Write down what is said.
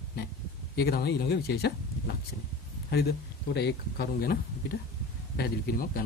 නැහැ. ඒක තමයි ඊළඟ විශේෂ ලක්ෂණය. හරිද? එතකොට ඒ කරුණ ගැන අපිට පැහැදිලි කිරීමක් ගන්න.